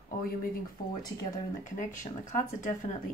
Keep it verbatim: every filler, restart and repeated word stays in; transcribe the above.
or you're moving forward together in the connection. The cards are definitely